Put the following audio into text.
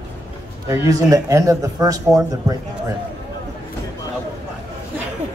They're using the end of the first form to break the grip.